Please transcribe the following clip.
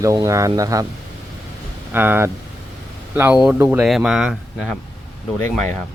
โรงงานนะครับ เราดูแลมานะครับ ดูเลขใหม่ครับ